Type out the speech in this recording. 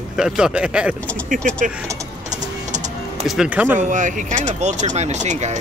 I thought I had it. It's been coming. So he kind of vultured my machine, guys.